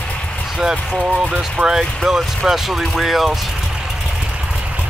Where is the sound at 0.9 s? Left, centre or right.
Right.